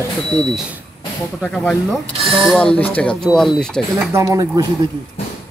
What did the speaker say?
130। কত টাকা বাড়লো? 44 টাকা, 44 টাকা। তেলের দাম অনেক বেশি দেখি।